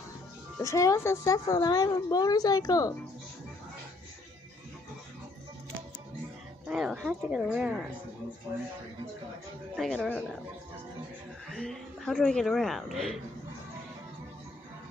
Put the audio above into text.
I was successful. Now I have a motorcycle. I don't have to get around. I get around now. How do I get around?